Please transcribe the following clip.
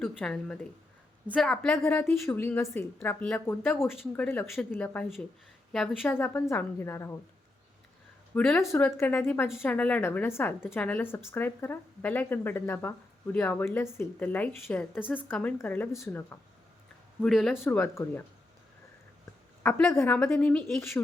YouTube चॅनलमध्ये. जर आपल्या घरातही शिवलिंग असेल तर आपल्याला कोणत्या गोष्टींकडे लक्ष दिलं पाहिजे याविषयी आज आपण जाणून घेणार आहोत. व्हिडिओला सुरुवात करण्याआधी माझ्या चॅनलला नवीन असाल तर चॅनलला सबस्क्राईब करा, bell icon button दाबा. व्हिडिओ आवडले असतील तर लाईक, शेअर तसेच कमेंट करायला विसरू नका. व्हिडिओला सुरुवात करूया. आपल्या घरामध्ये नेहमी एक शिवलिंग.